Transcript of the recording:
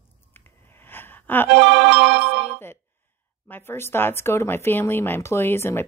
I say that my first thoughts go to my family, my employees, and my